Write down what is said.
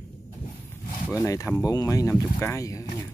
Bữa nay thăm bốn mấy 50 cái gì đó nha.